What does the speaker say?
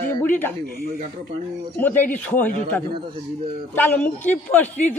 ବୁଢ଼ୀଟା ମୋତେ ଏଇଠି ଶୋ ହେଇଯିବ। ଚାଲ, ମୁଁ କି ପରିସ୍ଥିତି।